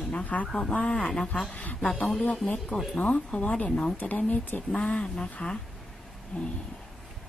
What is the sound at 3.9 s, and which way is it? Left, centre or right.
Speech, left.